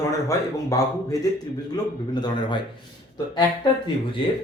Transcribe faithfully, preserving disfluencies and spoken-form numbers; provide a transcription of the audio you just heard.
ধরনের হয় এবং বাহু ভেদে ত্রিভুজগুলো বিভিন্ন ধরনের হয়। তো একটা ত্রিভুজের।